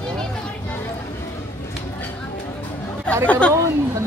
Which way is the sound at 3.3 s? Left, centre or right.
Centre.